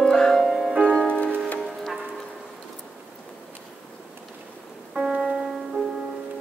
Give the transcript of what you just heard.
Wow.